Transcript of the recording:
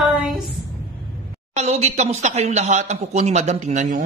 Kalugit, kamusta kayong lahat? Ang kuko ni Madam, tingnan nyo.